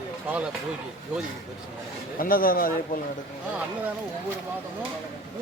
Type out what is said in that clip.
கால பூஜை ஜோதி தரிசனம் நடக்குது. அன்னதானம் அதே போல் நடக்கும். அன்னதானம் ஒவ்வொரு மாதமும்.